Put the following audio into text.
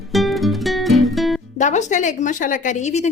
Dhaba style egg masala curry ఈ విధంగా.